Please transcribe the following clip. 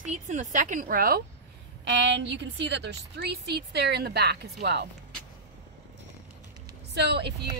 Seats in the second row, and you can see that there's 3 seats there in the back as well. So if you